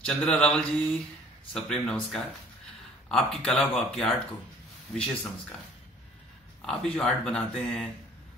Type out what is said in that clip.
चंद्रा रावल जी, सप्रेम नमस्कार। आपकी कला को, आपकी आर्ट को विशेष नमस्कार। आप ये जो आर्ट बनाते हैं,